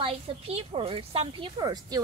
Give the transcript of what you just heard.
Like the people, some people still.